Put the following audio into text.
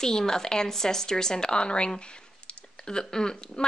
Theme of ancestors and honoring my